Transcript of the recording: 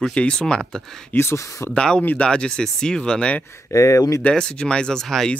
Porque isso mata. Isso dá umidade excessiva, né? Umedece demais as raízes.